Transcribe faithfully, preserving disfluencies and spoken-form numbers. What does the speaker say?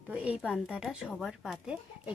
তো এই পান্তাটা সবার পাতে।